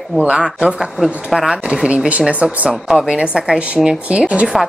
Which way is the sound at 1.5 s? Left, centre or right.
Right.